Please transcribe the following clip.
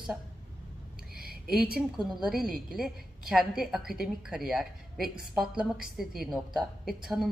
Eğitim konuları ile ilgili kendi akademik kariyer ve ispatlamak istediği nokta ve tanınma.